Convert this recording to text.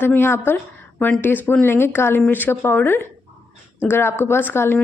हम यहाँ पर 1 टीस्पून लेंगे काली मिर्च का पाउडर। अगर आपके पास काली मिर्च।